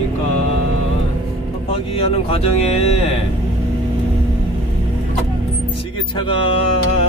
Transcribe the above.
그러니까 터파기 하는 과정에 지게차가.